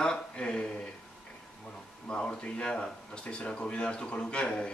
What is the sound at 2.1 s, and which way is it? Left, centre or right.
Speech, centre.